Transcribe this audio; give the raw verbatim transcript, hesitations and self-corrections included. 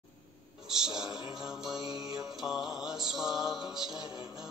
ശരണമയ്യപ്പ സ്വാമി ശരണം.